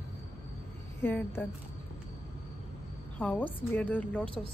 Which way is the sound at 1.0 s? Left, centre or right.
Centre.